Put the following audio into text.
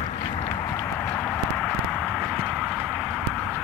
(no speech)